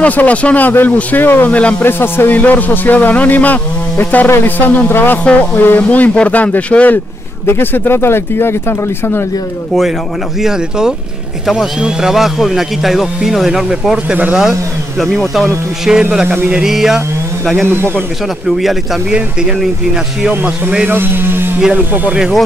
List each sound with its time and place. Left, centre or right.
0.0 s speech: left
1.9 s speech: left
5.2 s speech: centre; by 9.2 s left
10.4 s speech: centre
14.0 s speech: right
15.0 s speech: centre
17.6 s speech: right
18.6 s speech: centre
20.9 s speech: right